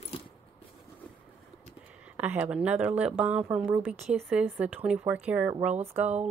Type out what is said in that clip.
I have another lip balm from Ruby Kisses, the 24 karat rose gold.